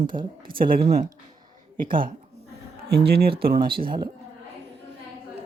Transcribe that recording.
नंतर तिचं लग्न एका इंजिनियर तरुणाशी झालं.